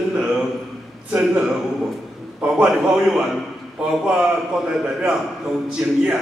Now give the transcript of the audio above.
额有无？包括立法委员，包括国大代表，用经验。